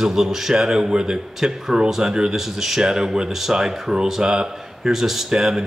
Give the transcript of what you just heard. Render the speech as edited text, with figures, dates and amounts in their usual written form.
A little shadow where the tip curls under. This is a shadow where the side curls up. Here's a stem and